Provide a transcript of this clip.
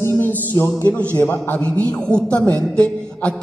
Dimensión que nos lleva a vivir justamente.